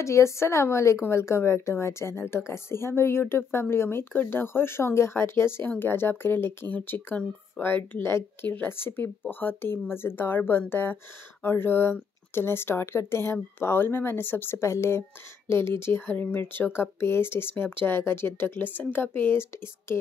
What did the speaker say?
जी अस्सलाम वालेकुम, welcome back to my channel। तो कैसी है मेरी यूट्यूब फैमिली? उम्मीद करते हैं खुश होंगे, खैरियत से होंगे। आज आपके लिए लेके हूँ chicken fried leg की रेसिपी, बहुत ही मज़ेदार बनता है। और चलें स्टार्ट करते हैं। बाउल में मैंने सबसे पहले ले लीजिए हरी मिर्चों का पेस्ट, इसमें अब जाएगा जी अदरक लहसुन का पेस्ट। इसके।